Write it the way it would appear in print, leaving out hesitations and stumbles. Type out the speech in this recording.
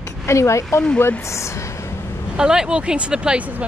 Anyway, onwards. I like walking to the places when